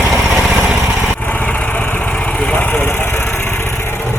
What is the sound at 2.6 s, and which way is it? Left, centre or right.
Vehicle, left.